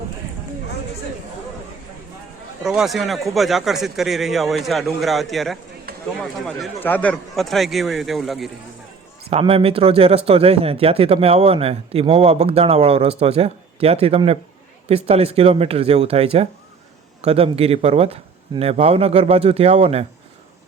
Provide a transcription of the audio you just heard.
પ્રવાસીઓને ખૂબ જ આકર્ષિત કરી રહ્યા હોય છે આ ડુંગરા. અત્યારે ચોમાસામાં ચાદર પથરાઈ ગઈ હોય તેવું લાગી રહ્યું છે. સામે મિત્રો જે રસ્તો જાય છે ને, ત્યાંથી તમે આવો ને તે મહુવા બગદાણાવાળો રસ્તો છે. ત્યાંથી તમને 45 કિલોમીટર જેવું થાય છે કદમગીરી પર્વત. ને ભાવનગર બાજુથી આવો ને.